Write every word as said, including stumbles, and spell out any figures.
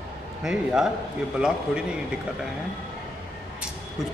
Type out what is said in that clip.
नहीं यार, ये ब्लॉग थोड़ी नहीं एडिट कर रहे हैं। कुछ।